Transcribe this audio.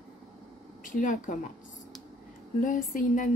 Puis là, elle commence. Là, c'est.